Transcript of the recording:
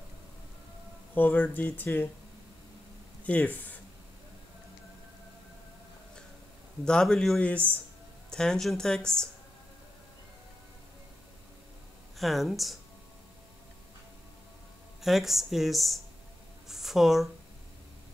Over dt if w is tangent x and x is 4.